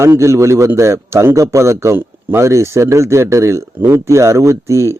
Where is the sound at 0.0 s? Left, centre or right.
Right.